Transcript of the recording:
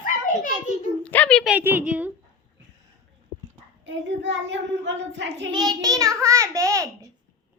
চাবি পেয়েছি। বেটি নহয়, বেড।